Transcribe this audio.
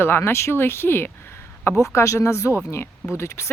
Діла наші лихі. А Бог каже, назовні будуть пси.